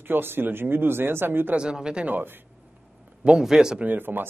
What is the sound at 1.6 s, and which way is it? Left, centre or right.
Speech, centre.